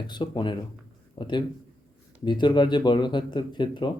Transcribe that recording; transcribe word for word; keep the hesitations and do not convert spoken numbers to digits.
একশো পনেরো। অতএব ভিতরকার যে বর্গক্ষেত্রের ক্ষেত্র।